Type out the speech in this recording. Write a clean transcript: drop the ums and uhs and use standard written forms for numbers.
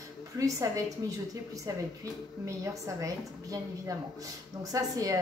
Plus ça va être mijoté, plus ça va être cuit, meilleur ça va être, bien évidemment. Donc ça, c'est